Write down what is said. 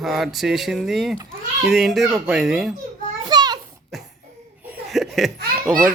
Heart చేసింది. ఇది ఏంటిది పప్ప ఇది? ఎవరు?